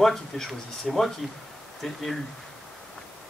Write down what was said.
Moi qui t'ai choisi, c'est moi qui t'ai élu.